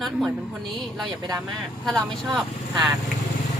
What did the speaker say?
นั้นหวยเป็นคนนี้เราอย่าไปดราม่าถ้าเราไม่ชอบผ่าน